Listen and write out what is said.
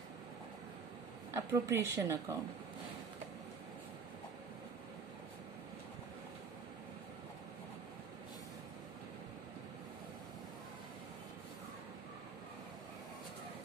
Appropriation account.